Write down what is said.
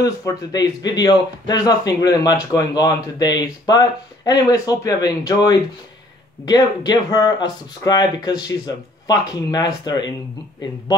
For today's video, there's nothing really much going on today, but anyways, hope you have enjoyed. Give her a subscribe because she's a fucking master in.